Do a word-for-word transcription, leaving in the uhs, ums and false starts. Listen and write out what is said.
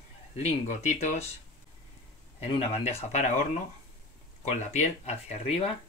lingotitos en una bandeja para horno con la piel hacia arriba.